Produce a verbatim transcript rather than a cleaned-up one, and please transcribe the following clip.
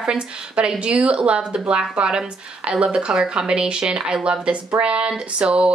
But I do love the black bottoms. I love the color combination. I love this brand. So